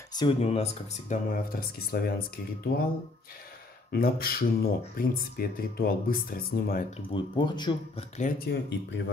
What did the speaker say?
Сегодня у нас, как всегда, мой авторский славянский ритуал на пшено. В принципе, этот ритуал быстро снимает любую порчу, проклятие и